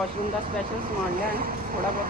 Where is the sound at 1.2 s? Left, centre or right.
Right.